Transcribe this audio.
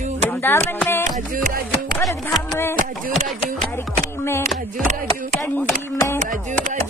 वृंदावन में, राजू राजू, गोरखधाम में, राजू राजू, हरकी में, राजू राजू, चंडी में, राजू राजू।